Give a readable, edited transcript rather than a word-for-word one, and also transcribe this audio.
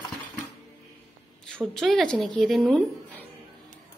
সহ্য হয়ে গেছে নাকি এদের নুন?